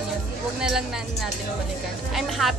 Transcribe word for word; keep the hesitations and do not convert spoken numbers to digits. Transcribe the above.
Yun. Huwag na lang na natin balikan. I'm happy.